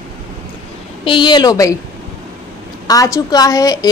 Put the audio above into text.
ये लो भाई, आ चुका है।